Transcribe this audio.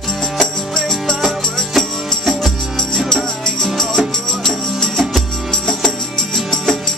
When fireworks on the 4th of July and all your hopes and dreams.